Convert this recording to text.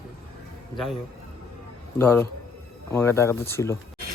যাই হোক। ধরো, আমার কাছে টাকা তো ছিল।